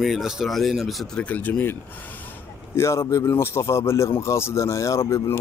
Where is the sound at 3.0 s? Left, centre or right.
Left.